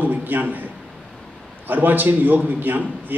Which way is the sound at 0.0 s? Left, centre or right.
Right.